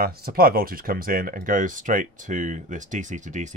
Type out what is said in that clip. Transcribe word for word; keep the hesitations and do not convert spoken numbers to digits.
Supply voltage comes in and goes straight to this D C to D C.